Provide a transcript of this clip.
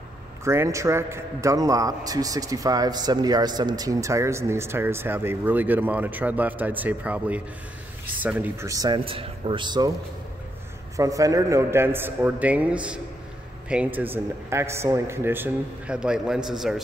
Grandtrek Dunlop 265 70R17 tires, and these tires have a really good amount of tread left. I'd say probably 70% or so. Front fender, no dents or dings. Paint is in excellent condition. Headlight lenses are